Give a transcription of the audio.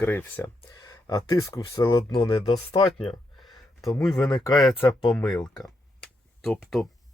Відкрився. А тиску все одно недостатньо, тому й виникає ця помилка. Тобто.